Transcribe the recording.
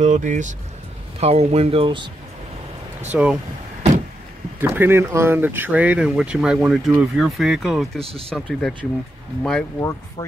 Power windows. So depending on the trade and what you might want to do with your vehicle, if this is something that you might work for.